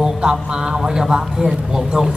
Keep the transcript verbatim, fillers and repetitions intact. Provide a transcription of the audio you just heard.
กรรมมาอวัยวะเพศผมทง